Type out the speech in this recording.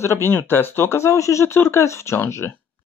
Zrobieniu testu okazało się, że córka jest w ciąży.